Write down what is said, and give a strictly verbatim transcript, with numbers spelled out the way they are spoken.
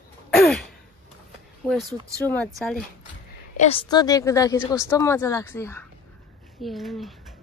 गएर सुत्छु मजाले। यस्तो देख्दाखेरि चाहिँ कस्तो मजा लाग्छ यो। यो हेर्नु नि।